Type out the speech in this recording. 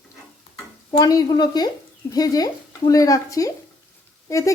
পনিরগুলোকে ভেজে তুলে রাখছি। এতে।